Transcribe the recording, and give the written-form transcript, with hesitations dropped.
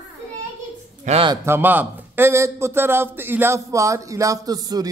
Sıraya geçti. He tamam. Evet, bu tarafta İlaf var. İlaf da Suriye.